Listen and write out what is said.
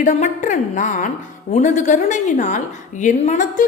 இடமற்ற நான் உனது கருணையினால் என் மனத்தில்.